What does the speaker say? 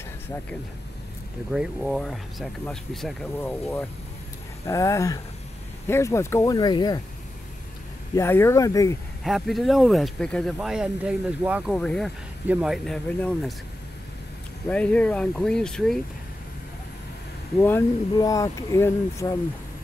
Second, the Great War, second must be Second World War. Here's what's going right here. Yeah, you're going to be happy to know this, because if I hadn't taken this walk over here, you might never known this. Right here on Queen Street, one block in from